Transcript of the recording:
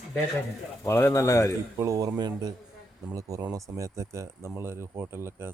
വളരെ നല്ല കാര്യം. ഇപ്പോൾ ഓർമ്മയുണ്ട്, നമ്മൾ കൊറോണ സമയത്തൊക്കെ നമ്മളൊരു ഹോട്ടലിലൊക്കെ.